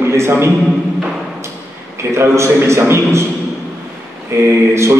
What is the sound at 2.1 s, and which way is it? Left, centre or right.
A man's voice, right.